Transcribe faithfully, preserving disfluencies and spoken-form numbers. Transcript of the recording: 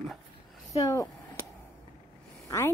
So, I